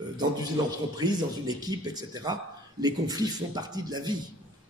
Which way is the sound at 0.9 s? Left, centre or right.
Centre.